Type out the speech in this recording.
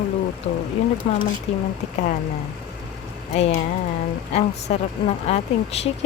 Luto, yung nagmamanti-mantika na. Ayan, ang sarap ng ating chicken.